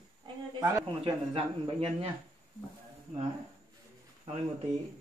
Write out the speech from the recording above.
Bác không nói chuyện là dặn bệnh nhân nhá. Đấy. Nó lên một tí.